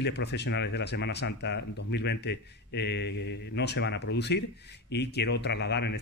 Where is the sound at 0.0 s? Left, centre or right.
Left.